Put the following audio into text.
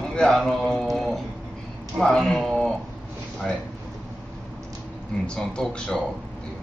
ほんでまああれ、うん、そのトークショーっていう。